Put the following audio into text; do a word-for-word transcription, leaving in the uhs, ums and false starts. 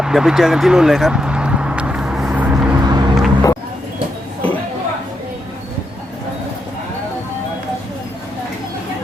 เดี๋ยวไปเจอกันที่นู่นเลยครับ